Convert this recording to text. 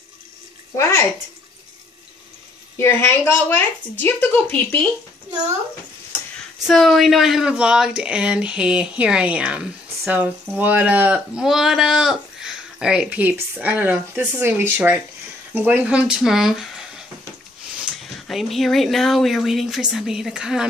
What? Your hand got wet? Do you have to go pee-pee? No. So, I know I haven't vlogged, and hey, here I am. So, what up? What up? All right, peeps. I don't know. This is going to be short. I'm going home tomorrow. I'm here right now. We are waiting for somebody to come.